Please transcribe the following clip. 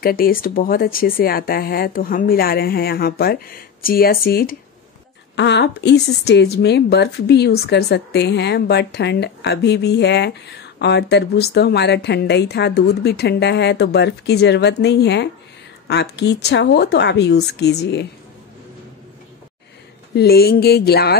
का टेस्ट बहुत अच्छे से आता है। तो हम मिला रहे हैं यहाँ पर चिया सीड। आप इस स्टेज में बर्फ़ भी यूज़ कर सकते हैं, बट ठंड अभी भी है और तरबूज तो हमारा ठंडा ही था, दूध भी ठंडा है, तो बर्फ़ की ज़रूरत नहीं है। आपकी इच्छा हो तो आप यूज़ कीजिए। लेंगे ग्लास।